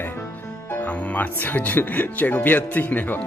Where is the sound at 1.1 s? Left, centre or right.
Left.